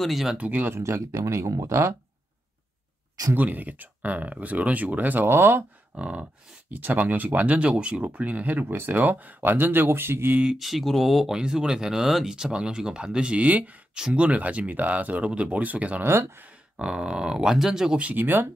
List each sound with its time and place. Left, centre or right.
0.0 s speech: centre
0.4 s speech: right
0.7 s speech: right
3.3 s speech: right
5.9 s speech: centre; by 10.4 s right
10.4 s speech: centre; by 16.1 s right
16.1 s speech: right
16.7 s speech: centre
17.9 s speech: right